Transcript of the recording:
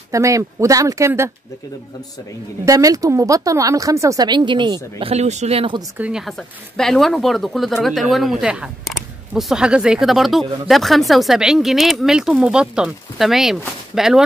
تمام. وده عامل كام ده؟ ده كده ب 75 جنيه. ده ميلتون مبطن وعامل 75 جنيه. بخلي وشه ليه ناخد screen يا حسن. بالوانه برده كل درجات ألوانه متاحة. بصوا حاجة زي كده برده، ده ب 75 جنيه ميلتون مبطن. تمام، بألوان.